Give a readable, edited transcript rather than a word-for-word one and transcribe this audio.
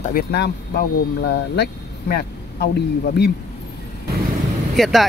Tại Việt Nam, bao gồm là Lexus, Merc, Audi và BIM. Hiện tại.